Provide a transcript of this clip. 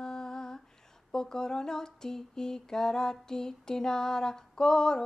Bokoro no ti ikarati tinara koro.